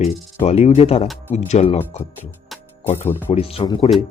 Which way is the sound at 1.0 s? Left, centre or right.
Centre.